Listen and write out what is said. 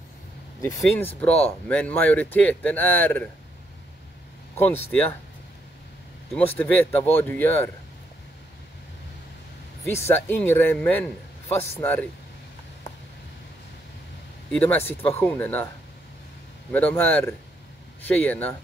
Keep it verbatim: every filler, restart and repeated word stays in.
Det finns bra, men majoriteten är konstiga. Du måste veta vad du gör. Vissa yngre män fastnar i de här situationerna med de här tjejerna.